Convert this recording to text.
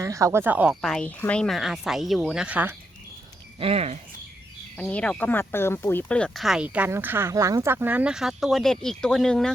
เขาก็จะออกไปไม่มาอาศัยอยู่นะคะ วันนี้เราก็มาเติมปุ๋ยเปลือกไข่กันค่ะ หลังจากนั้นนะคะ ตัวเด็ดอีกตัวหนึ่งนะ